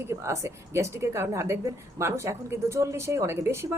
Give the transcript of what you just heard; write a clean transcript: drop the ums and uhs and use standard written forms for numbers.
আছে গ্যাস্ট্রিকের কারণে। আর দেখবেন মানুষ এখন কিন্তু 40-এই অনেকে বেশিরভাগ।